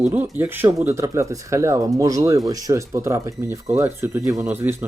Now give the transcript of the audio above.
Буду. Якщо буде траплятись халява, можливо, щось потрапить мені в колекцію, тоді воно, звісно,